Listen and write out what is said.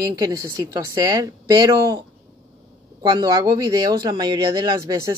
Que necesito hacer, pero cuando hago videos, la mayoría de las veces.